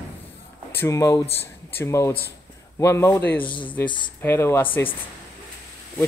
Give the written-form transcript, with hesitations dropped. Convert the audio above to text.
Two modes. One mode is this pedal assist, which